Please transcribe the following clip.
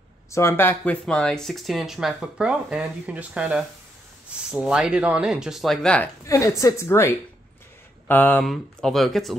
So I'm back with my 16-inch MacBook Pro, and you can just kind of slide it on in just like that. And it sits great. Although it gets a